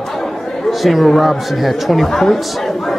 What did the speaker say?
Samuel Robinson had 20 points.